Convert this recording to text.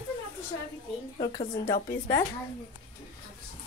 Little cousin Delpy's bed.